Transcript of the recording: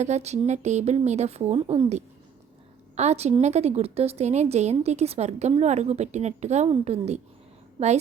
చిన్న టేబుల్ మీద ఫోన్ ఉంది. ఆ చిన్నగది గుర్తొస్తేనే జయంతికి స్వర్గంలో అడుగుపెట్టినట్టుగా ఉంటుంది.